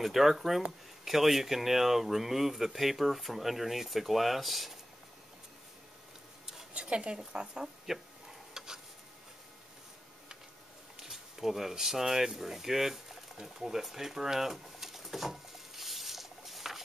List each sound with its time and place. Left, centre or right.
0.0 s speech: centre
6.7 s speech: right
7.8 s a sound: centre
11.0 s speech: centre
13.4 s pigeon: centre